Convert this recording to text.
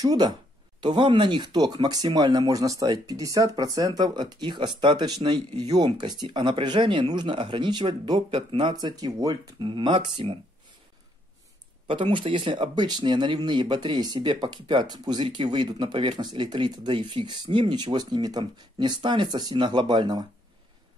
Чудо, то вам на них ток максимально можно ставить 50% от их остаточной емкости, а напряжение нужно ограничивать до 15 вольт максимум. Потому что если обычные наливные батареи себе покипят, пузырьки выйдут на поверхность электролита, да и фиг с ним, ничего с ними там не станется сильно глобального.